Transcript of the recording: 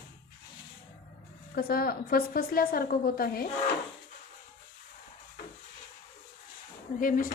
कसं फसफसल्यासारखं होत आहे. हे मिश्रण.